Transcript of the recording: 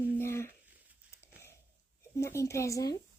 Na imprezę.